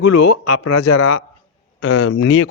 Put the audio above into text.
এগুলো আপনারা যারা নিয়ে।